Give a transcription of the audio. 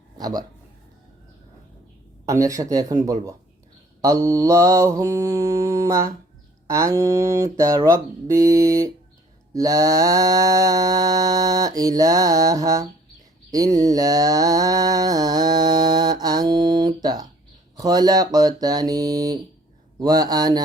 আবার আমি একসাথে এখন বলবো, আল্লাহুম্মা আনতা রব্বি লা ইলাহা ইল্লা আনতা খলাকতানি ওয়া আনা।